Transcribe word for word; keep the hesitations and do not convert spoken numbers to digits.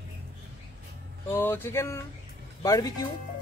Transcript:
তো chicken barbecue.